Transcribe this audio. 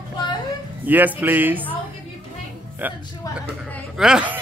Yes, please. I'll give you pink since you want pink.